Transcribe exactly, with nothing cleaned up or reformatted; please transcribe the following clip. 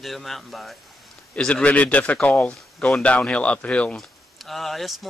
Do a mountain bike. Is it really difficult going downhill, uphill? Uh, it's more.